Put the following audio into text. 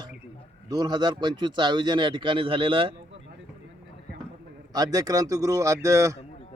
2025चं आयोजन या ठिकाणी झालेलं आहे. आद्य क्रांतिगुरू आद्य.